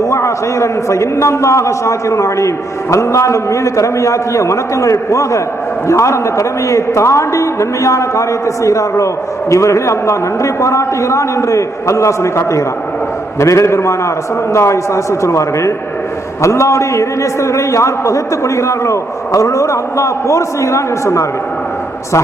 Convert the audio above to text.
கைரன் ஃபஇன்னல்லாஹ ஷாகிருன் அலீம். அல்லாஹ் நம் மீது கடமையாக்கிய வணக்கங்கள் போக யார் அந்த கடமையை தாண்டி நன்மையான காரியத்தை செய்கிறார்களோ இவர்களை அல்லாஹ் நன்றி பாராட்டுகிறான் என்று அல்லாஹ் சொல்லி காட்டுகிறான். நபிகள் பெருமானார் ரசூலுல்லாஹி ஸல்லல்லாஹு சொல்வார்கள், அல்லாஹ்வுடைய இறைநேசர்களை யார் பகைத்துக் கொள்கிறார்களோ அவர்களோடு அல்லாஹ் போர் செய்கிறான் என்று சொன்னார்கள்.